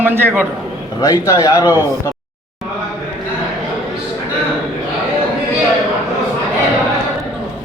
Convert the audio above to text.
ಮಂಜೇಗೌಡರು. ರೈತ ಯಾರು.